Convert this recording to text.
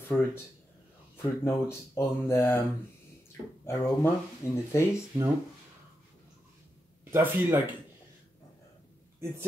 Fruit notes on the aroma in the taste, no. But I feel like it's